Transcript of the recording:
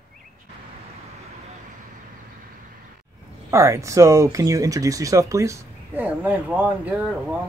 All right, so can you introduce yourself, please? Yeah, my name's Ron Garrett, or Ron.